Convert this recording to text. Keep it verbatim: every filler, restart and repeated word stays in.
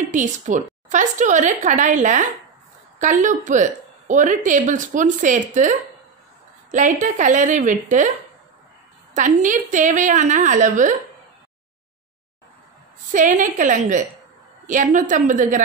Teaspoon. First ஒரு கடாயில் கல்லுப்பு ஒரு டேபிள் ஸ்பூன் சேர்த்து லைட்டாக கிளறி விட்டு தண்ணீர் தேவையான அளவு, சேனைக்கிழங்கு இரநூத்தம்பது கிராம்.